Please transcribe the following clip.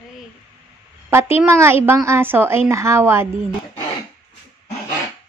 Pati mga ibang aso ay nahawa din.